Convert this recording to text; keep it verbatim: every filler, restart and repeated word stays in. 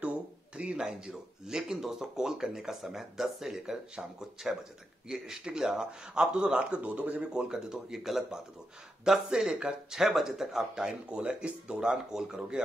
two three nine zero. लेकिन दोस्तों call करने का समय दस से लेकर शाम को छह बजे तक, ये स्ट्रिक्टली आप दोस्तों रात को दो दो बजे भी कॉल कर देते हो, ये गलत बात है। तो दस से लेकर छह बजे तक आप टाइम कॉल है, इस दौरान कॉल करोगे।